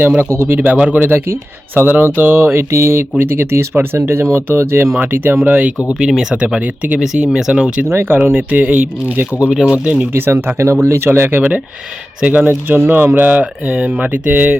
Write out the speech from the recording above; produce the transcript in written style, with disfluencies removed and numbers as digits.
আমরা কোকোপিট ব্যবহার করে থাকি। সাধারণত এটি 20 থেকে 30% মতো যে মাটিতে আমরা এই কোকোপিট মেশাতে পারি, এর থেকে বেশি মেশানো উচিত নয়, কারণ এতে এই যে কোকোপিটের মধ্যে নিউট্রিশান থাকে না বললেই চলে একেবারে। সেখানের জন্য আমরা মাটিতে।